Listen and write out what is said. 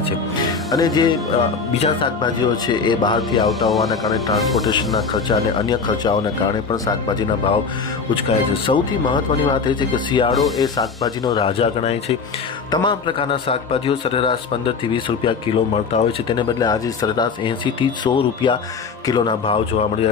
છે. અને જે બીજા શાકભાજીઓ છે એ બહારથી આવતા હોવાના કારણે ટ્રાન્સપોર્ટેશનના ખર્ચા અને અન્ય ખર્ચાઓના કારણે પણ શાકભાજીના ભાવ ઉંચકાય છે. સૌથી મહત્ત્વની વાત એ છે કે શિયાળો એ શાકભાજીનો રાજા ગણાય છે. તમામ પ્રકારના શાકભાજીઓ સરેરાશ 15થી 20 રૂપિયા કિલો મળતા હોય છે. તેને બદલે આજે સરેરાશ 80થી 100 રૂપિયા કિલોના ભાવ જોવા મળી.